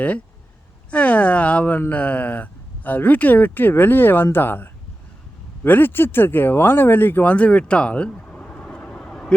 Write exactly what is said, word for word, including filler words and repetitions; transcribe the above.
அவன் வீட்டை விட்டு வெளியே வந்தால், வெளிச்சத்திற்கு வானவெளிக்கு வந்துவிட்டால்.